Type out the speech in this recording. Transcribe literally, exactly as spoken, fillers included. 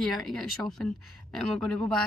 Here to get shopping, and we're going to go back.